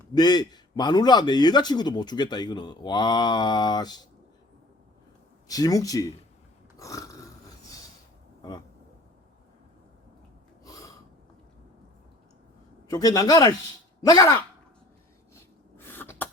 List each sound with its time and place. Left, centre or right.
0.1 s a man's voice: centre
5.5 s a man's voice: centre
6.7 s a sound: centre
10.6 s gasp: centre
12.9 s a man's voice: centre
15.8 s throat clearing: centre